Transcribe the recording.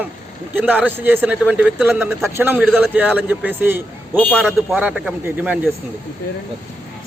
కింద అరెస్ట్ చేసినటువంటి వ్యక్తులందరినీ తక్షణం విడుదల చేయాలని చెప్పేసి ఊపా రద్దు పోరాట కమిటీ డిమాండ్ చేస్తుంది.